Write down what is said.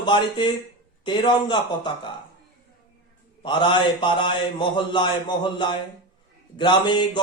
বাড়িতে তেরঙ্গা পতাকা, পাড়ায় পাড়ায়, মহল্লায় মহল্লায়, গ্রামে।